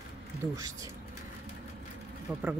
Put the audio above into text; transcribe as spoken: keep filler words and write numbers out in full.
Дождь. По